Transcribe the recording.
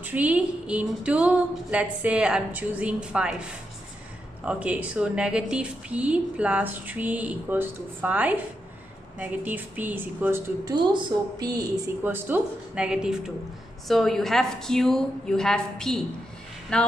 3 into, let's say I'm choosing 5. Okay, so negative p plus 3 equals to 5. Negative p is equals to 2, so p is equals to negative 2. So you have q, you have p. Now